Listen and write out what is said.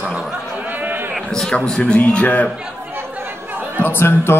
Dneska musím říct, že procento.